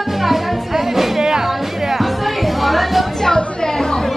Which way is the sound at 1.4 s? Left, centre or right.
Centre.